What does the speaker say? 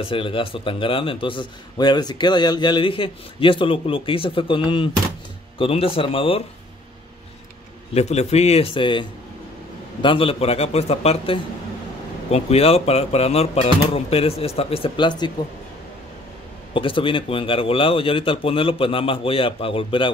Hacer el gasto tan grande. Entonces voy a ver si queda, ya le dije. Y esto lo que hice fue con un desarmador. Le fui dándole por acá, por esta parte, con cuidado para no romper este plástico, porque esto viene como engargolado. Y ahorita al ponerlo, pues nada más voy a volver a